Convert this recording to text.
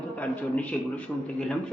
তার জন্য সেগুলো শুনতে গেলাম।